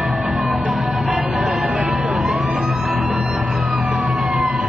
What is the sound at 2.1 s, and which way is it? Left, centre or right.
Vehicle, centre.